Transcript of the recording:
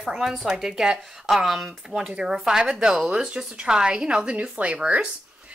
Different ones, so I did get 1, 2, 3, 4, 5 of those just to try, you know, the new flavors.